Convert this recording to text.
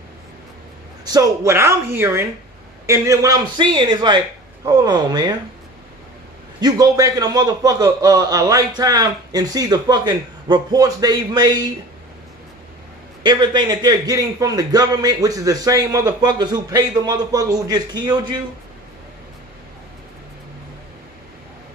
So what I'm hearing and then what I'm seeing is like, hold on, man. You go back in a motherfucker a lifetime and see the fucking reports they've made. Everything that they're getting from the government, which is the same motherfuckers who paid the motherfucker who just killed you.